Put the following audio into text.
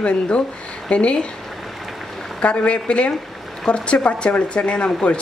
വെന്തു. ഇനി കറിവേപ്പിലയും കുറച്ച് പച്ച വെളിച്ചെണ്ണയും നമുക്ക് ഒഴിച്ച്.